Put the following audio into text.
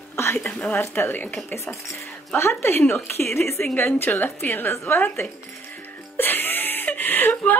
Ay, déjame bajarte, Adrián, que pesas. Bájate, no quieres, engancho las piernas, bájate.